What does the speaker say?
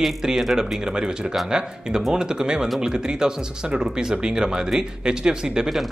300 அப்படிங்கிற மாதிரி வச்சிருக்காங்க. இந்த மூணுத்துக்குமே வந்து உங்களுக்கு 3600 ருபீஸ் அப்படிங்கிற மாதிரி HDFC debit and